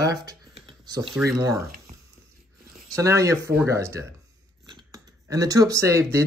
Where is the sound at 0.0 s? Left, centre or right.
Centre.